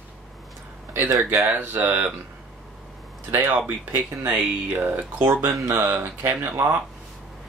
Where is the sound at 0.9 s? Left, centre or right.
Right.